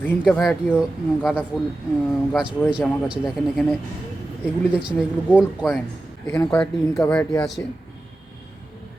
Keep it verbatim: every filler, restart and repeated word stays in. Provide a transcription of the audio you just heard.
ভিনকা ভ্যারাইটিও গাঁদা ফুল গাছ রয়েছে আমার কাছে। দেখেন এখানে এগুলি দেখছেন, এগুলো গোল্ড কয়েন। এখানে কয়েকটি ইনকা ভ্যারাইটি আছে।